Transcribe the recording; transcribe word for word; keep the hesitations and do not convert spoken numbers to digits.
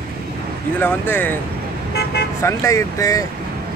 இதில் வந்து சண்டையிட்டு.